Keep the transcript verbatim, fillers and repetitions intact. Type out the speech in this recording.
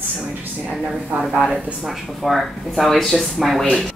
So interesting. I've never thought about it this much before. It's always just my weight.